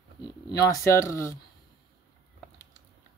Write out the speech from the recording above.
No hacer.